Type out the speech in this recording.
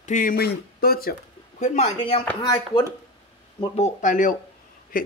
Thì tôi sẽ khuyến mại cho anh em hai cuốn một bộ tài liệu. Hệ.